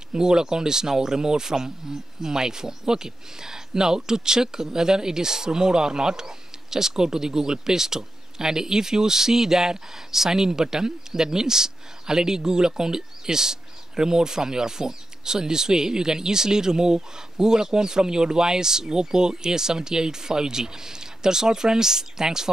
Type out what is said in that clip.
Google account is now removed from my phone. Okay, now to check whether it is removed or not, just go to the Google Play Store, and if you see there sign in button, that means already Google account is removed from your phone. So in this way you can easily remove Google account from your device Oppo A78 5G. That's all friends. Thanks for